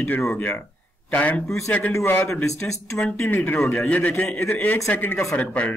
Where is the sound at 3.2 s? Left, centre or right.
Left.